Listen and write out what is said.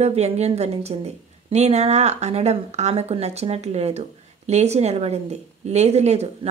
వ్యంగ్యం ధ్వనించింది. నేనలా అనడం ఆమెకు నచ్చినట్లు లేదు. లేచి నిలబడింది. లేదు లేదు.